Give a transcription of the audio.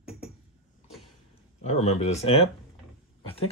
I remember this amp. I think